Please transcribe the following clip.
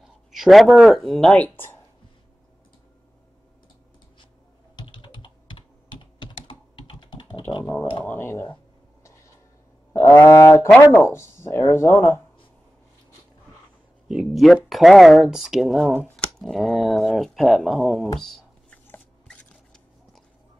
Trevor Knight. I don't know that one either. Cardinals, Arizona. You get cards, getting that one. And there's Pat Mahomes.